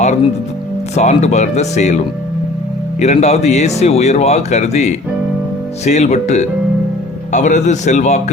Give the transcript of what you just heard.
சான்று பகர்ந்த செயலும். இரண்டாவது, இயேசுவை உயர்வாக கருதி செயல்பட்டு அவரது செல்வாக்கு.